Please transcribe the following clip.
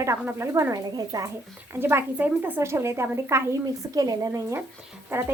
टाकून आपल्याला बनवायला घ्यायचं आहे. आणि जे बाकीचं आहे मी तसंच ठेवलं आहे, त्यामध्ये काही मिक्स केलेलं नाही आहे. तर आता.